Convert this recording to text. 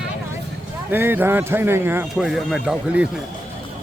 အေးဒါထိုင်းနိုင်ငံအဖွဲ့တွေအမေတောက်ကလေးနဲ့။